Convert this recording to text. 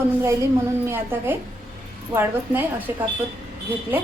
म्हणून राहिली, म्हणून मी आता काही वाढवत नाही, असे कापत घेतले.